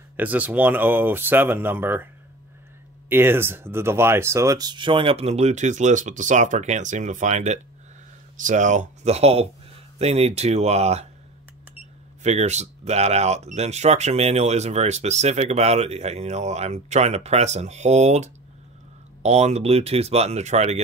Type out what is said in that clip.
Is this 1007 number is the device. So it's showing up in the Bluetooth list, but the software can't seem to find it. So they need to figure that out. The instruction manual isn't very specific about it. You know, I'm trying to press and hold on the Bluetooth button to try to get